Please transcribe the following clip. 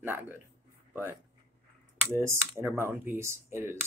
Not good. But this Intermountain Peace, it is.